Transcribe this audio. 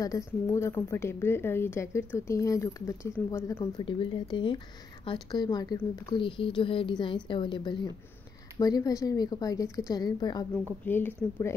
ज़्यादा स्मूथ और कंफर्टेबल ये जैकेट्स होती हैं जो कि बच्चे इसमें बहुत ज़्यादा कंफर्टेबल रहते हैं। आजकल मार्केट में बिल्कुल यही जो है डिज़ाइंस अवेलेबल हैं। मरियम fashion makeup ideas के चैनल पर आप लोगों को प्ले लिस्ट में पूरा।